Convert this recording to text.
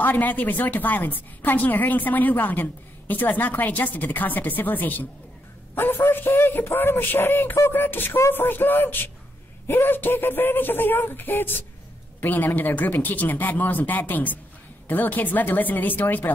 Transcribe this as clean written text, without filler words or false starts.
Automatically resort to violence, punching or hurting someone who wronged him. He still has not quite adjusted to the concept of civilization. On the first day, he brought a machete and coconut to school for his lunch. He does take advantage of the younger kids, bringing them into their group and teaching them bad morals and bad things. The little kids love to listen to these stories, but